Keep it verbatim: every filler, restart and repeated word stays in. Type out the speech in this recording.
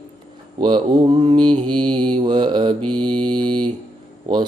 وأمه وأبيه.